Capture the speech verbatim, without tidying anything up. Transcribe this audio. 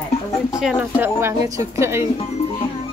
Kemudian ada uangnya juga ini.